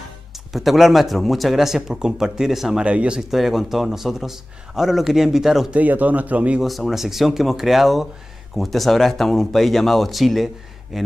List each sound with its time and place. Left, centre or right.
0.5 s speech: centre
2.8 s speech: centre
3.2 s speech: centre
5.7 s a man's voice: right
6.6 s speech: centre